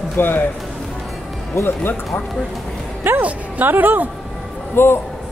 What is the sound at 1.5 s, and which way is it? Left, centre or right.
Speech, left.